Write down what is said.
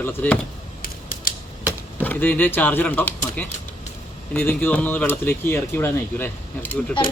വെള്ളത്തിൽ ഇത് ഇതിന്റെ ചാർജർ ഉണ്ടോ? ഓക്കെ, ഇനി ഇതെനിക്ക് തോന്നുന്നത് വെള്ളത്തിലേക്ക് ഇറക്കി വിടാനായിരിക്കും അല്ലേ? ഇറക്കി വിട്ടിട്ട്.